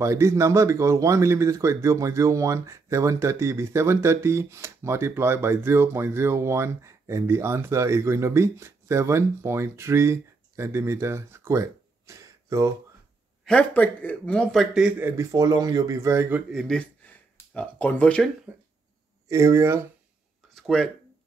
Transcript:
By this number, because 1 millimeter squared is 0.01, 730 be 730 multiplied by 0.01, and the answer is going to be 7.3 centimeter squared. So have more practice, and before long you'll be very good in this conversion, area squared.